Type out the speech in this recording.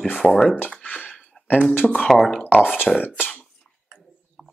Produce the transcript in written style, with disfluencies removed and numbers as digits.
Before it, and took heart after it.